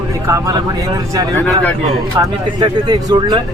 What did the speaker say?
एक आम्हाला पण एनर्जी आली. Energy आली. आम्ही तिथल्या तिथे एक जोडलं.